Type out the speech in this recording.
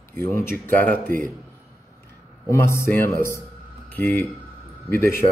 e um de karatê. Umas cenas que me deixaram.